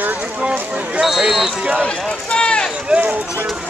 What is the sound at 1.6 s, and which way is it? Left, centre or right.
Speech, right.